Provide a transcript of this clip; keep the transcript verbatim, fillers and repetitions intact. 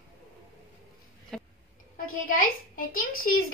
Okay guys, I think she's